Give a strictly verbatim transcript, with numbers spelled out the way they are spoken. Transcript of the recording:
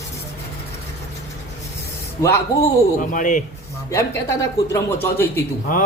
વાઘુ. અમારે એમ કહેતા હતા કુતરામાં ચો જઈ તું. હા.